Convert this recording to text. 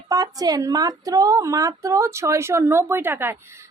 পাচ্ছেন মাত্র মাত্র 690 টাকায়।